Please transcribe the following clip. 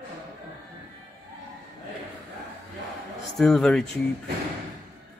Still very cheap.